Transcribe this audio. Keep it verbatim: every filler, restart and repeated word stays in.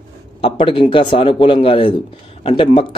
అప్పటికింకా సానుకూలంగా లేదు. అంటే మక్కా.